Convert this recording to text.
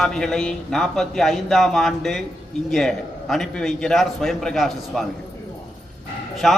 சுவாமிகளை 45ஆம் ஆண்டு இங்கே அனுப்பி வைக்கிறார் ஸ்வயம் பிரகாச சுவாமிகள்.